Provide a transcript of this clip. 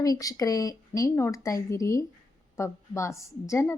ವೀಕ್ಷಕರೇ, ನೀವು ನೋಡ್ತಾ ಇದ್ದೀರಿ ಪಬ್ ಬಾಸ್ ಜನ.